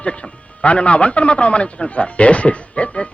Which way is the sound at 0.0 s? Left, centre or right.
Left.